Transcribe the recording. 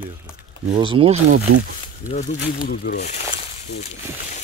Возможно, дуб. Я дуб не буду убирать.